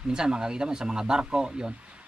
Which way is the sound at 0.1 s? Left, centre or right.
Centre.